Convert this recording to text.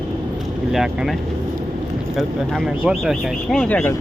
એટલે આ કણે કલ્પે સામે ગોતે છે. શું છે કલ્પે?